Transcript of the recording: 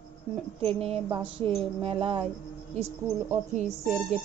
ট্রেনে, বাসে, মেলায়, স্কুল অফিসের গেটে।